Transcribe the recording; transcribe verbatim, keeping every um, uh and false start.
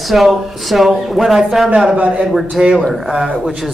So, so when I found out about Edward Taylor, uh, which is